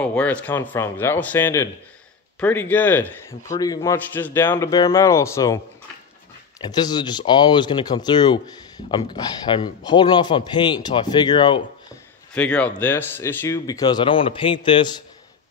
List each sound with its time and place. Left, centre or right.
0.0 s speech: centre
6.6 s speech: centre
12.4 s speech: centre